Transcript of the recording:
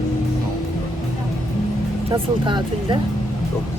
Nasıl tatilde? Çok.